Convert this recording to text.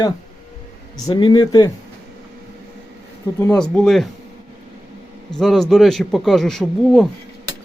Замінити. Тут у нас були, зараз, до речі, покажу, що було.